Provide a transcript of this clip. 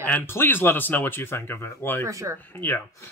And please let us know what you think of it. Like, For sure. Yeah.